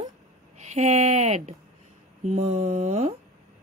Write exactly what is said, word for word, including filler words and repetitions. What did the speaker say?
Head. M.